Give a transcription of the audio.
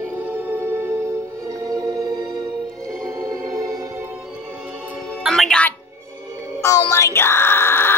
Oh my god! Oh my god!